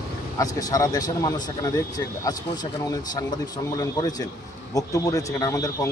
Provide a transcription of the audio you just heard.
আজকে সারা দেশের মানুষ সেখানে দেখছে। আজকেও সেখানে উনি সাংবাদিক সম্মেলন করেছেন, বক্তব্য রয়েছে। আমাদের।